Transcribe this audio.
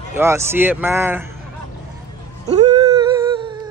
Y'all see it, man? Ooh.